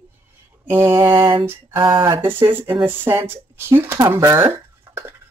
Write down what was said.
And this is in the scent Cucumber.